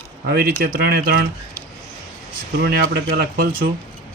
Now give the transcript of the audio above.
આવી રીતે ત્રણે ત્રણ સ્ક્રૂને આપણે પહેલાં ખોલશું.